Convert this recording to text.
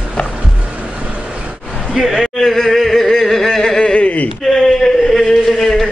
Yay! Yay!